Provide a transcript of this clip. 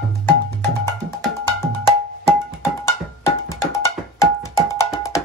(no speech)